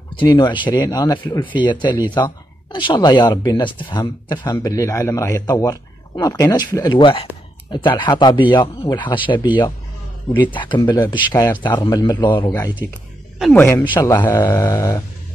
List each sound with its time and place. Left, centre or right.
0.1 s speech: centre
10.3 s speech: centre
13.9 s speech: centre